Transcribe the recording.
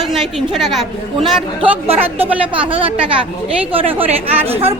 নাই 300 টাকা, ওনার থোক বরাদ্দ বলে 5000 টাকা, এই করে করে আর সর্ব।